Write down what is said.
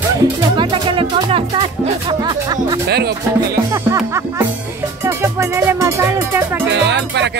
Le falta que le ponga sal. Pero, póngale. Tengo que ponerle más sal a usted para que. Para que.